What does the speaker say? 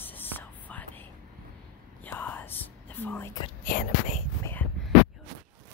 This is so funny. Yas, if only could animate, man.